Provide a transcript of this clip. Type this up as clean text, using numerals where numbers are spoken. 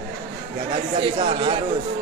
Ya kan tidak bisa, harus.